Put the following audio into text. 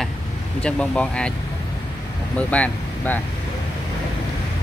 អញ្ចឹងបងបងអាចមកមើលបានបាទ។